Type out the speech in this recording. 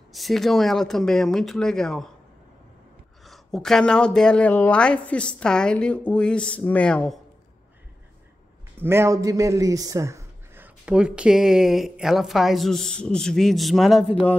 Sigam ela também, é muito legal. O canal dela é Lifestyle with Mel. Mel de Melissa. Porque ela faz os vídeos maravilhosos.